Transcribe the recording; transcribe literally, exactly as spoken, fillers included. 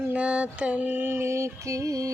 తల్లికి.